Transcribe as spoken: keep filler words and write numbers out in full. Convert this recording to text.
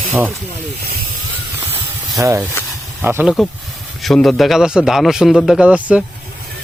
হ্যাঁ, আসলে খুব সুন্দর দেখা যাচ্ছে, ধানও সুন্দর দেখা যাচ্ছে।